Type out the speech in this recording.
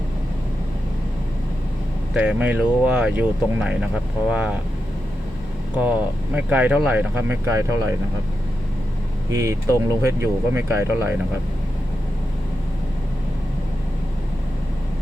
แต่ไม่รู้ว่าอยู่ตรงไหนนะครับ เพราะว่า ก็ไม่ไกลเท่าไหร่นะครับ ไม่ไกลเท่าไหร่นะครับ ที่ตรงลุงเพชรอยู่ก็ไม่ไกลเท่าไหร่นะครับ